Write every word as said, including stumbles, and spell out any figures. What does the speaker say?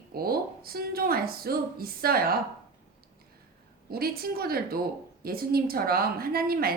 있고 순종할 수 있어요. 우리 친구들도 예수님처럼 하나님